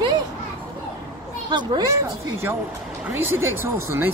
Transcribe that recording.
How rude. Got a few jolt. I mean, you see Dick's horse on.